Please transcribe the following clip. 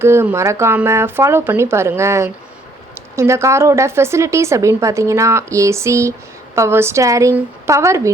மறக்காமல் ஃபாலோ பண்ணி பாருங்கள். இந்த காரோட ஃபெசிலிட்டிஸ் அப்படின்னு பார்த்தீங்கன்னா AC, power steering, power.